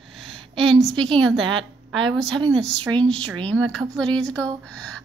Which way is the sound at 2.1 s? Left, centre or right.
Centre.